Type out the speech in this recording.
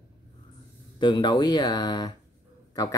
Tương đối cao cấp.